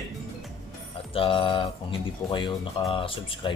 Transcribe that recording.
At kung hindi po kayo naka-subscribe,